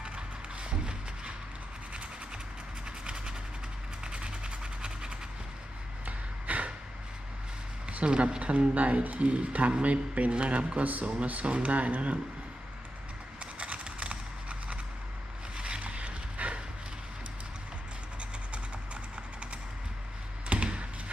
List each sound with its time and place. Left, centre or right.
0.6 s music: right
2.8 s train: right
4.0 s a sound: right
6.1 s a sound: right
8.0 s speech: right
8.4 s speech: right
10.3 s speech: right
10.8 s speech: right
11.4 s speech: right
11.7 s speech: right
13.4 s a sound: right
15.5 s boat: right
15.8 s dog: right
20.5 s a sound: right